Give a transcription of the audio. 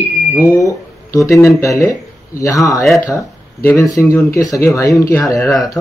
वो 2-3 दिन पहले यहाँ आया था। देवेंद्र सिंह जो उनके सगे भाई उनके यहाँ रह रहा था।